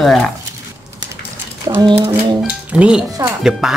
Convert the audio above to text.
เลยอ่ะ ตรงนี้ นี่เดี๋ยวป๊า